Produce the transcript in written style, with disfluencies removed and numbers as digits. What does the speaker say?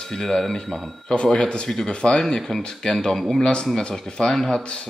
Viele leider nicht machen. Ich hoffe, euch hat das Video gefallen. Ihr könnt gerne einen Daumen oben lassen, wenn es euch gefallen hat.